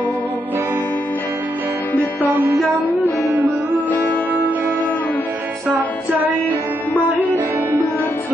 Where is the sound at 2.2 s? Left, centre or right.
Right.